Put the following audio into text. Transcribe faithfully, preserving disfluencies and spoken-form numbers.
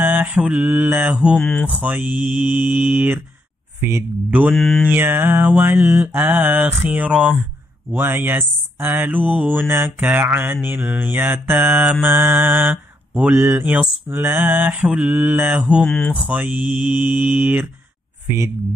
لهم خير في الدنيا والآخرة. ويسألونك عن اليتامى قل إصلاح لهم خير في.